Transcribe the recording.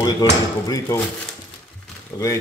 Je to lepo pobrito. Poglejte.